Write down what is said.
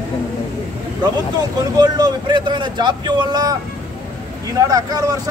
ప్రభుత్వం కొనుగోలులో విపరీతమైన జాప్యం వల్ల ఈనాడు అకాల వర్ష.